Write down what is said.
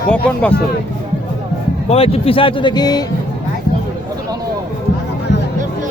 বকন বাছুর। বাবা একটু পিছায় তো দেখি।